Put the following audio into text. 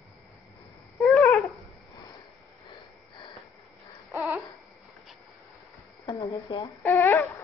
Con là cái gì?